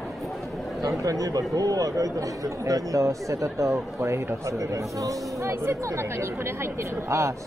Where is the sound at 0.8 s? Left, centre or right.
Right.